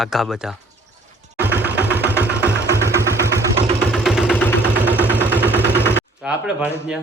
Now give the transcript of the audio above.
આઘા બધા. તો આપણે ભાણેજના.